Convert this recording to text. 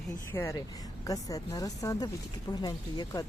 Гейхери касетна розсада. Ви тільки погляньте, яка